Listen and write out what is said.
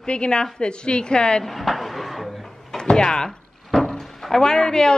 Big enough that she could, yeah. I want her to be able